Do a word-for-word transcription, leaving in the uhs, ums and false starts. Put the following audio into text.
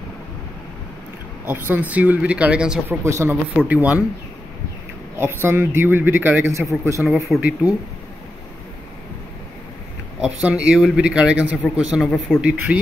Option C will be the correct answer for question number forty one. Option D will be the correct answer for question number forty two. Option A will be the correct answer for question number forty three.